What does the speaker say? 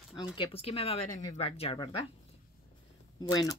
Aunque, pues, ¿quién me va a ver en mi backyard, verdad? Bueno,